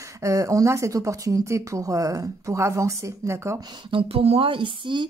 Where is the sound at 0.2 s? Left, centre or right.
Right.